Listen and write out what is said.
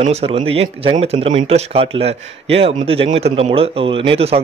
Dhanush sir வந்து ஏன் ஜெகமே தந்திரம் இன்ட்ரெஸ்ட் காட்டல, ஏன் வந்து ஜெகமே தந்திரமோட நேற்று சாங்.